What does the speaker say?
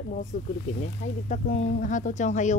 もうすぐ来るけんね。はい、立派くん、ハートちゃんおはよう。